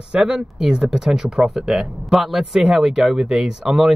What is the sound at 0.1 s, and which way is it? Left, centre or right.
Speech, centre.